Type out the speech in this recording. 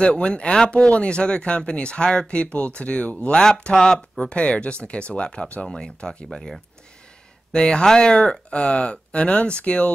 That when Apple and these other companies hire people to do laptop repair, just in the case of laptops only I'm talking about here, they hire an unskilled